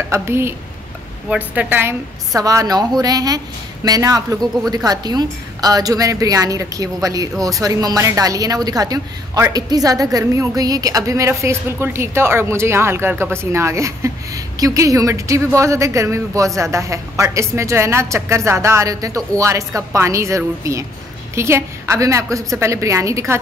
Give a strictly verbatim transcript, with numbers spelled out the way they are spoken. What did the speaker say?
अभी what's the time, सवा नौ हो रहे हैं। मैं ना आप लोगों को वो दिखाती हूँ जो मैंने बिरयानी रखी है, वो वाली, वो सॉरी मम्मा ने डाली है ना, वो दिखाती हूँ। और इतनी ज़्यादा गर्मी हो गई है कि अभी मेरा फेस बिल्कुल ठीक था और अब मुझे यहाँ हल्का हल्का पसीना आ गया क्योंकि ह्यूमिडिटी भी बहुत ज़्यादा है, गर्मी भी बहुत ज़्यादा है और इसमें जो है ना चक्कर ज़्यादा आ रहे होते हैं, तो O R S का पानी ज़रूर पिएँ, ठीक है। अभी मैं आपको सबसे पहले बिरयानी दिखाती।